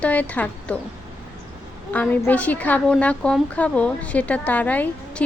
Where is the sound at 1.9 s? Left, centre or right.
Centre.